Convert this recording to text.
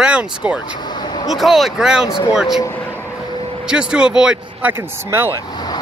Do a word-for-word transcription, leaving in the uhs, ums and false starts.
Ground scorch. We'll call it ground scorch just to avoid, I can smell it.